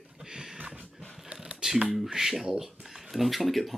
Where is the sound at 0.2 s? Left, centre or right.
Centre.